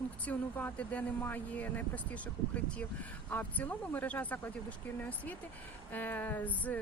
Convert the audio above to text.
Функціонувати, де немає найпростіших укриттів. А в цілому мережа закладів дошкільної освіти з